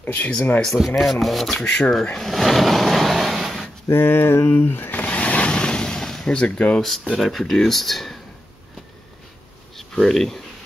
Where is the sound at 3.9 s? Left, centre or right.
Left.